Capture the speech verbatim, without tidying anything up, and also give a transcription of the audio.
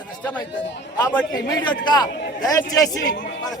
నష్టమవుతుంది. కాబట్టి ఇమీడియట్ గా దయచేసి మన.